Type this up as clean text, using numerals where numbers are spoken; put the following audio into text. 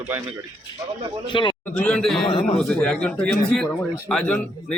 চলো, দুজন বসেছে, একজন টিএমসি, একজন।